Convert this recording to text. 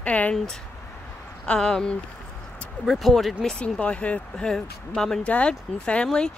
And reported missing by her mum and dad and family.